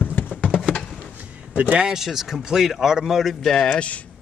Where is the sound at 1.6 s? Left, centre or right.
Right.